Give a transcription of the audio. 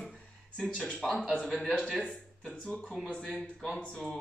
Sind schon gespannt, also wenn die erst jetzt dazugekommen sind, ganz so.